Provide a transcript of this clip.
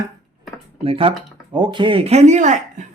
นะครับ โอเค แค่นี้แหละ